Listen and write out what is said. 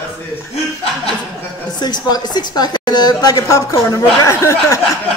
That's it. A six pack and a bag of popcorn and we're grand.